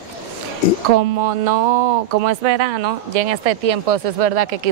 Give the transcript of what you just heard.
Como es verano, ya en este tiempo es verdad que